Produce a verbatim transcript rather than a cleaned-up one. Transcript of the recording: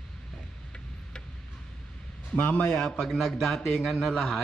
Mamaya, pag nagdatingan na lahat,